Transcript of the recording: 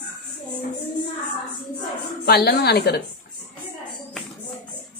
പല്ലൊന്നും കാണിക്കരുത്.